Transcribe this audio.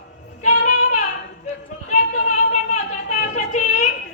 কেন আবার? দেখছো না আমরা নাচাতে এসেছি?